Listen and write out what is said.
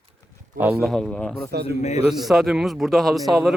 Allah Allah. Burası bizim Burası stadyumumuz. Burada halı sahaları.